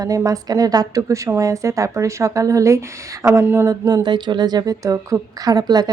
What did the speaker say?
মানে মাঝখানে রাতটুকু সময় আছে, তারপরে সকাল হলেই আমার ননদ নন্দাই চলে যাবে, তো খুব খারাপ লাগা।